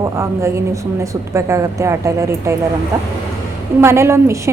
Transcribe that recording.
ಹಂಗಾಗಿ ನೀವು ಸುಮ್ಮನೆ ಸುತ್ತಬೇಕಾಗತ್ತೆ ಆ ಟೈಲರ್ ಈ ಟೈಲರ್ ಅಂತ. ಈಗ ಮನೇಲಿ ಒಂದು ಮಿಷಿನ್.